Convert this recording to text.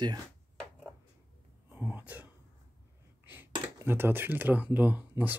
Вот. Это от фильтра до насоса.